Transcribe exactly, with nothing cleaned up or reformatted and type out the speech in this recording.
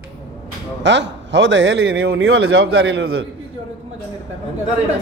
ಹಾಂ, ಹೌದಾ? ಹೇಳಿ ನೀವು, ನೀವಲ್ಲ ಜವಾಬ್ದಾರಿ ಇರೋದು. ತುಂಬ ಜನ ಇರ್ತಾರೆ.